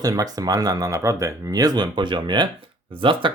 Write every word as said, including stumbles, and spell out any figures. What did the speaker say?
Maksymalna na naprawdę niezłym poziomie.